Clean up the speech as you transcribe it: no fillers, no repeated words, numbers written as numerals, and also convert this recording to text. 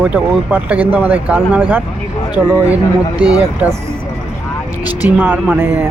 ওই পারটা কিন্তু আমাদের কালনার ঘাট। চলো এর মধ্যে একটা স্টিমার মানে।